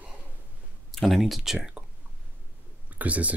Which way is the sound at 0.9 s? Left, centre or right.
Centre.